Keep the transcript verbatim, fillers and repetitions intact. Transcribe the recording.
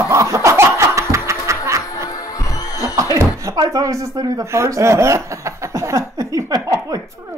I, I thought it was just literally the first one. He went all the way through.